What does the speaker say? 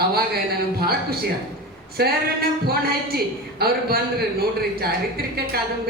ಅವಾಗ ನನಗೆ ಭಾಳ ಖುಷಿ ಆಯ್ತು. ಸರ್ನ ಫೋನ್ ಹಚ್ಚಿ ಅವ್ರು ಬಂದ್ರು ನೋಡ್ರಿ, ಚಾರಿತ್ರಿಕ ಕಾದಂಬರಿ.